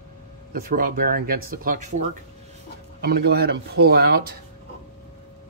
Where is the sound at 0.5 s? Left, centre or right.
Right.